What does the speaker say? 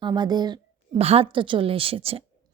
আমাদের ভাতটা চলে এসেছে।